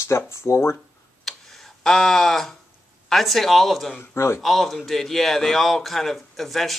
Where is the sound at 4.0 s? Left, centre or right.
Left.